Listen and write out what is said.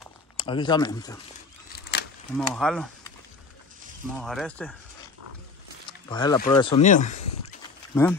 Aquí está, mi gente. Vamos a bajarlo. Vamos a bajar este. Para hacer la prueba de sonido. ¿Ven?